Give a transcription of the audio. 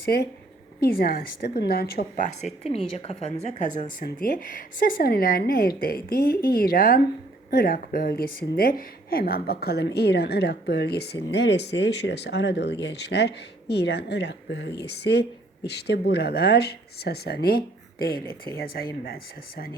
Bizans'tı. Bundan çok bahsettim. İyice kafanıza kazınsın diye. Sasaniler neredeydi? İran, Irak bölgesinde. Hemen bakalım İran, Irak bölgesi neresi? Şurası Anadolu gençler. İran, Irak bölgesi. İşte buralar Sasani Devleti. Yazayım ben Sasani.